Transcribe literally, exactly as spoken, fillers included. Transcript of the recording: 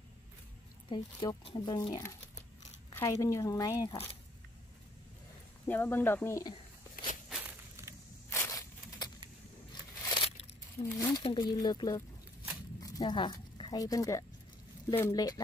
ไปจกให้เบิ่งเนี่ย ไข่เพิ่นอยู่ข้างในค่ะ เดี๋ยวมาเบิ่งดอกนี้ อืมเพิ่นก็อยู่เลิกๆนะคะไข่เพิ่นก็เริ่มเละแล้ว